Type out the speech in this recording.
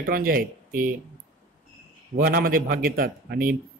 Electron जे आहेत ते वहनामध्ये भाग घेतात आणि.